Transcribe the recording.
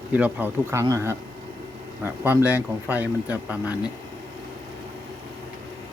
ที่เราเผาทุกครั้งนะฮะ ความแรงของไฟมันจะประมาณนี้